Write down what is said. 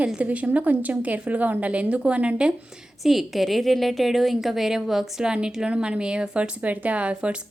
Health విషయంలో కొంచెం కేర్ఫుల్గా ఉండాలి. ఎందుకు అని అంటే, కెరీర్ రిలేటెడ్ ఇంకా వేరే వర్క్స్లో అన్నింటిలోనూ మనం ఏ ఎఫర్ట్స్ పెడితే ఆ ఎఫర్ట్స్.